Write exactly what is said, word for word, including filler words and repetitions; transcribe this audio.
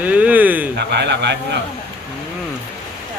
อ หลากหลายหลากหลายพี่น้อง อืม